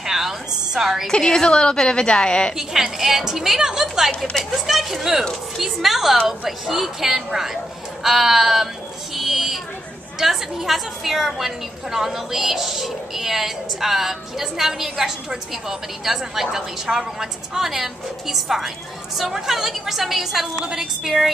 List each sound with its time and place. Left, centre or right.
0.0 s a sound: centre
1.1 s a woman's voice: centre
2.5 s a woman's voice: centre
4.2 s a woman's voice: centre
4.6 s a woman's voice: centre
9.1 s a sound: centre
10.1 s a woman's voice: centre